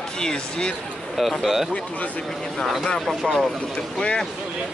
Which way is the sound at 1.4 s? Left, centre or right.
Centre.